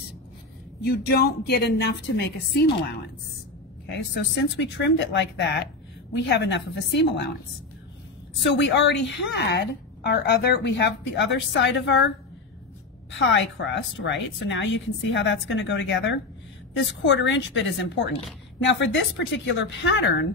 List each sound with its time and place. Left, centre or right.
0.8 s a woman's voice: left
4.1 s a woman's voice: left
8.4 s a woman's voice: left
13.2 s a woman's voice: left